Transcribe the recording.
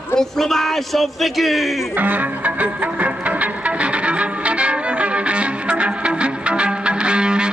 Au fromage sans fécu.